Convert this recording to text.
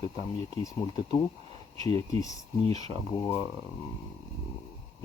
Там якийсь мультитул, чи якийсь ніж або.